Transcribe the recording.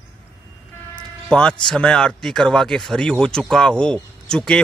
5 समय आरती करवा के फ्री हो चुके।